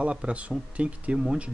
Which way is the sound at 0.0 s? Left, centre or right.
Centre.